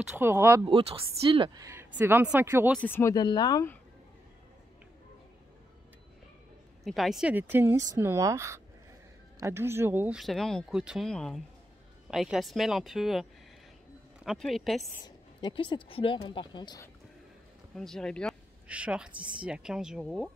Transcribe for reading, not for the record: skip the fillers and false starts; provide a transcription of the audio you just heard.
Autre robe, autre style, c'est 25 €, c'est ce modèle-là. Et par ici, il y a des tennis noirs à 12 €, vous savez, en coton, avec la semelle un peu épaisse. Il n'y a que cette couleur, hein, par contre. On dirait bien. Short ici à 15 €.